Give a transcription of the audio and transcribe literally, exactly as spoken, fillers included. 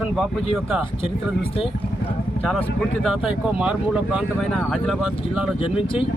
బాపూజీ యొక్క చరిత్ర చూస్తే చాలా స్ఫూర్తిదాత. ఎక్కువ మారుమూల ప్రాంతమైన ఆదిలాబాద్ జిల్లాలో జన్మించి.